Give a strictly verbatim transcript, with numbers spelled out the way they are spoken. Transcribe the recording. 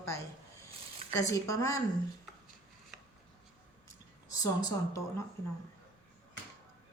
ไป กะสิประมาณ สองช้อนโต๊ะเนาะพี่น้อง